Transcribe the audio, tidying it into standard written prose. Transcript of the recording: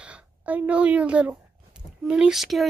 I know you're little. Many scary.